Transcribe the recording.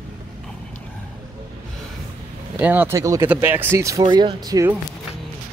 And I'll take a look at the back seats for you too.